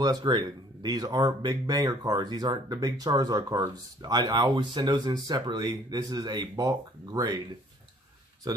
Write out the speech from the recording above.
S graded. These aren't big banger cards. These aren't the big Charizard cards. I always send those in separately. This is a bulk grade. So